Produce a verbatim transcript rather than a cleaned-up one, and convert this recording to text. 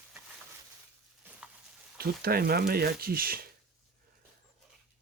Tutaj mamy jakiś.